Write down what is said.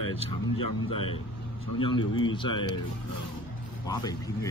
长江流域，在华北平原。